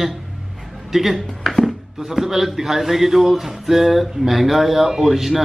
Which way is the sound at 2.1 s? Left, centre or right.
Centre.